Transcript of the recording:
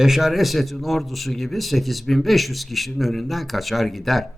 Beşar Esed'in ordusu gibi 8500 kişinin önünden kaçar gider.